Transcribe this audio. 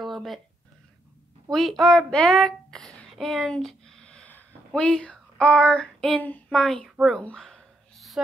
A little bit. We are back and we are in my room.